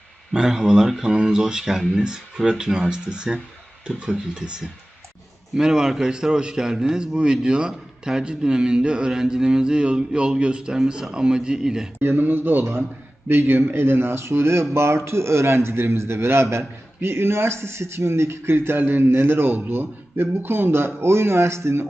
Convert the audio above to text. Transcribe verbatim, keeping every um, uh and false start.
Merhabalar, kanalımıza hoş geldiniz. Fırat Üniversitesi Tıp Fakültesi. Merhaba arkadaşlar, hoş geldiniz. Bu video tercih döneminde öğrencilerimize yol, yol göstermesi amacı ile yanımızda olan Begüm, Elena, Sude ve Bartu öğrencilerimizle beraber bir üniversite seçimindeki kriterlerin neler olduğu ve bu konuda o üniversitenin